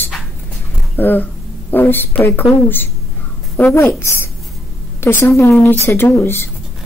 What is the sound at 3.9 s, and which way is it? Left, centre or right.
A woman's voice, left.